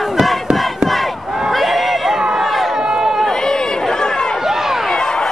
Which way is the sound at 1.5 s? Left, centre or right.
Centre.